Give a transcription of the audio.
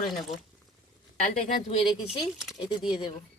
করে নেব। ডালটা এখানে ধুয়ে রেখেছি, এতে দিয়ে দেব।